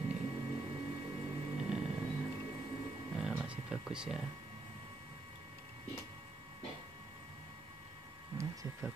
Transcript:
Ini. Nah, masih bagus ya. Masih bagus.